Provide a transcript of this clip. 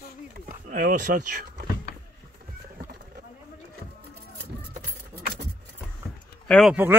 Evo sad ću. Evo, pogledaj.